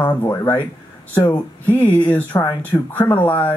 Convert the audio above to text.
Convoy, right? So he is trying to criminalize.